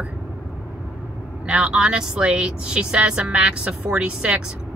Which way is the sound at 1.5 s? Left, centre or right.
Centre.